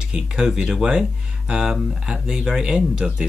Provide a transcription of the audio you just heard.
To keep COVID away at the very end of this.